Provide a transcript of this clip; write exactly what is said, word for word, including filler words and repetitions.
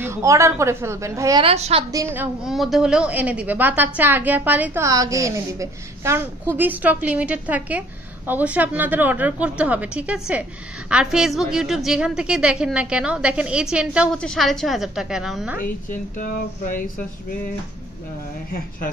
Order করে ফেলবেন। ভাইয়ারা সাত দিন মধ্যে হলেও এনে দিবে, বা তার চেয়ে আগে পারে তো আগে এনে দিবে, কারণ খুবই স্টক লিমিটেড থাকে। অবশ্যই আপনাদের অর্ডার করতে হবে, ঠিক আছে? আর ফেসবুক, ইউটিউব যেখান থেকেই দেখেন না কেন, দেখেন এই চেনটাও হচ্ছে সাড়ে ছয় হাজার টাকা অ্যারাউন্ড না? এই চেনটা প্রাইস আসবে, হ্যাঁ।